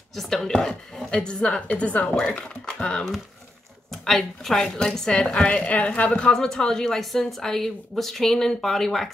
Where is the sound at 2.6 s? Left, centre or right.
Centre.